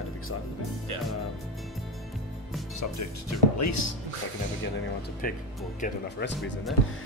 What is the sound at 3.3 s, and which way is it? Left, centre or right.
Speech, left.